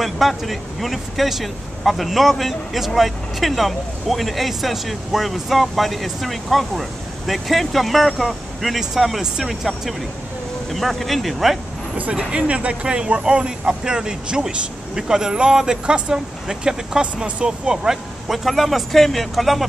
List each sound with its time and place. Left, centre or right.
0.0 s speech: centre
12.0 s speech: right
18.3 s speech: centre